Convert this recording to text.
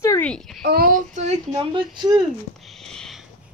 3. I'll take number 2.